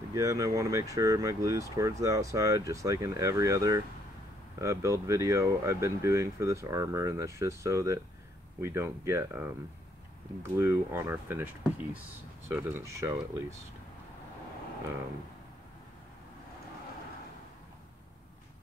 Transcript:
Again, I want to make sure my glue's towards the outside, just like in every other build video I've been doing for this armor, and that's just so that we don't get glue on our finished piece, so it doesn't show at least.